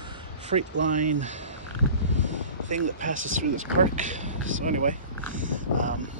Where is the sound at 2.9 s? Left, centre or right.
Centre.